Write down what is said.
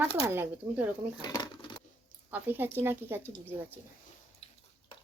আমার তো ভালো লাগবে, তুমি তো ওরকমই খাও। কফি খাচ্ছি না কি খাচ্ছি বুঝতে পারছি না।